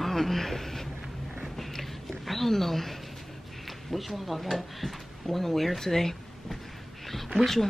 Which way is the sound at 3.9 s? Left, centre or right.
Centre.